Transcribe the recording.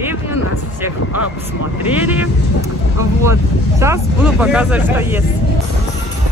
Деревню, нас всех обсмотрели. Вот. Сейчас буду показывать, что есть.